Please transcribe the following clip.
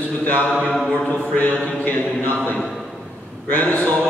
Without you, mortal frailty can do nothing. Grant us always.